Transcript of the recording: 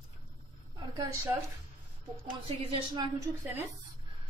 Arkadaşlar, bu 18 yaşından küçükseniz.